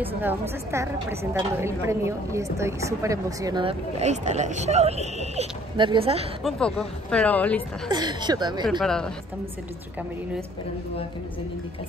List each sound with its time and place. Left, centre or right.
0.0 s a woman's voice: centre
6.4 s speech: centre
7.9 s a woman's voice: centre
8.6 s speech: centre